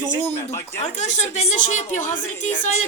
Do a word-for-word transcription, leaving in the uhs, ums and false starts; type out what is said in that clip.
Yoğunduk. Bak, Arkadaşlar Bella şey yapıyor. Hazreti İsa ile